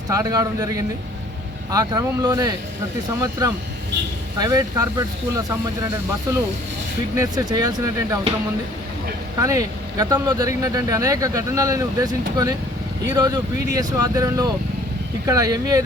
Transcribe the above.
Start కావడం జరిగింది. ఆ క్రమంలోనే ప్రతి సంవత్సరం ప్రైవేట్ కార్పొరేట్ స్కూళ్ళకు సంబంధించినటువంటి బస్సులు ఫిట్నెస్ చేయాల్సినటువంటి అవసరం ఉంది. కానీ గతంలో జరిగినటువంటి అనేక ఘటనలను ఉద్దేశించుకొని ఈరోజు పీడిఎస్ ఆధ్వర్యంలో ఇక్కడ ఎంఏ.